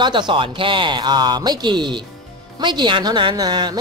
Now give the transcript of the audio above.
ก็จะสอนแค่ไม่กี่อันเท่านั้นนะ